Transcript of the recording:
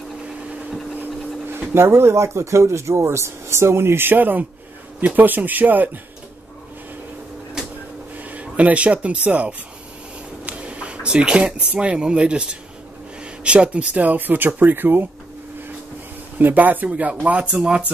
And I really like Lakota's drawers. So when you shut them, you push them shut, and they shut themselves. So you can't slam them, they just shut themselves, which are pretty cool. In the bathroom, we got lots and lots